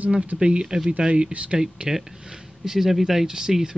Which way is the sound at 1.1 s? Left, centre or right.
Right.